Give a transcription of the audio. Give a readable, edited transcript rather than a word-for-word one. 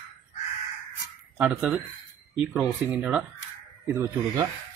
അടുത്തത് ഈ ക്രോസിങ്ങിന്റെ അവിടെ ഇത് വെച്ച് കൊടുക്കുക.